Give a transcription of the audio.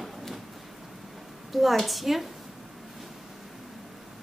Платье.